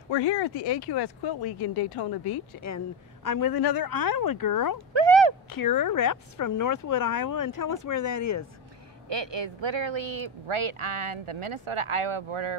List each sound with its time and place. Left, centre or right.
0.1 s speech: left
4.7 s a sound: right
5.5 s speech: left
9.1 s speech: right